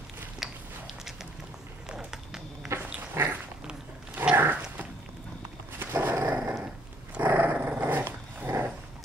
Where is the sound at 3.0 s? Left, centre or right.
Right.